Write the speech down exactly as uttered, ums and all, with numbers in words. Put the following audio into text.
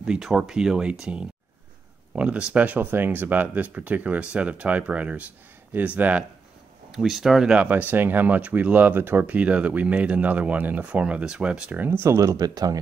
The Torpedo eighteen. One of the special things about this particular set of typewriters is that we started out by saying how much we love the Torpedo that we made another one in the form of this Webster, and it's a little bit tongue-in.